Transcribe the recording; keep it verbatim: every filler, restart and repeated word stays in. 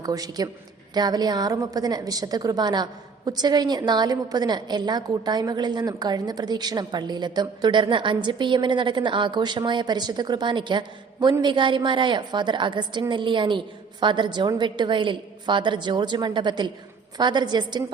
ആഘോഷിക്കും. രാവിലെ ആറ് മുപ്പതിന് വിശുദ്ധ കുർബാന, ഉച്ചകഴിഞ്ഞ് നാല് മുപ്പതിന് എല്ലാ കൂട്ടായ്മകളിൽ നിന്നും കഴുന്ന പ്രദക്ഷിണം പള്ളിയിലെത്തും. തുടർന്ന് അഞ്ച് പി എമ്മിന് നടക്കുന്ന ആഘോഷമായ പരിശുദ്ധ കുർബാനയ്ക്ക് മുൻ വികാരിമാരായ father Augustine Nelliyani, father John Vettuvayalil, father George Mandapathil, father Justin.